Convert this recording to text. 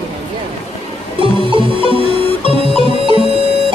(no speech)